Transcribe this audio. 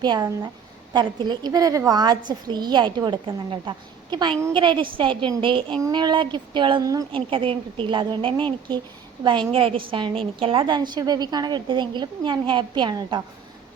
ആവുന്ന തരത്തിൽ ഇവരൊരു വാച്ച് ഫ്രീ ആയിട്ട് കൊടുക്കുന്നുണ്ട് കേട്ടോ. എനിക്ക് ഭയങ്കരമായിട്ട് ഇഷ്ടമായിട്ടുണ്ട്. ഇങ്ങനെയുള്ള ഗിഫ്റ്റുകളൊന്നും എനിക്കധികം കിട്ടിയില്ല. അതുകൊണ്ട് തന്നെ എനിക്ക് ഭയങ്കരമായിട്ട് ഇഷ്ടമായിട്ടുണ്ട്. എനിക്കല്ല ധനുഷ് ബേബിക്കാണ് കിട്ടിയതെങ്കിലും ഞാൻ ഹാപ്പിയാണ് കേട്ടോ.